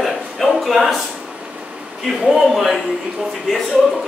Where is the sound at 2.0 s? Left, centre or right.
Centre.